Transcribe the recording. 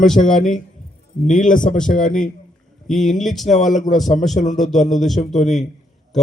సమస్య కానీ, నీళ్ల సమస్య కానీ, ఈ ఇండ్లు ఇచ్చిన వాళ్ళకు కూడా సమస్యలు ఉండొద్దు అన్న ఉద్దేశంతో.